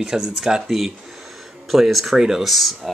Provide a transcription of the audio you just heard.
Because it's got the play as Kratos.